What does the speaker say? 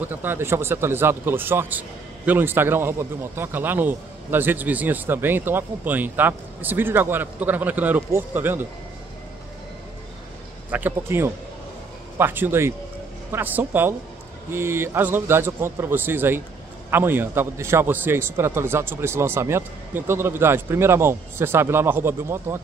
Vou tentar deixar você atualizado pelos shorts, pelo Instagram, @billmotoca, lá nas redes vizinhas também, então acompanhem, tá? Esse vídeo de agora, tô gravando aqui no aeroporto, tá vendo? Daqui a pouquinho, partindo aí para São Paulo, e as novidades eu conto para vocês aí amanhã, tá? Vou deixar você aí super atualizado sobre esse lançamento, pintando novidade, primeira mão, você sabe, lá no @billmotoca.